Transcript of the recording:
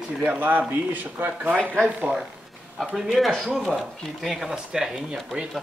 Tiver lá, bicho, cai fora. A primeira chuva, que tem aquelas terrinhas pretas.